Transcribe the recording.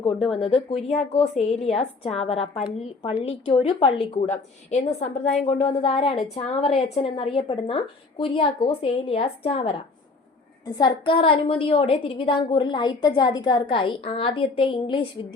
കൊണ്ടുവന്നത് കുര്യാക്കോസ് ഏലിയാസ് ചാവറ. പള്ളിക്കൊരു പള്ളിക്കൂടം എന്ന സമ്പ്രദായം കൊണ്ടുവന്നത് ആരാണ്? ചാവറയച്ചൻ എന്നറിയപ്പെടുന്ന കുര്യാക്കോസ് ഏലിയാസ് ചാവറ. സർക്കാർ അനുമതിയോടെ തിരുവിതാംകൂറിൽ അയിത്തജാതിക്കാർക്കായി ആദ്യത്തെ ഇംഗ്ലീഷ്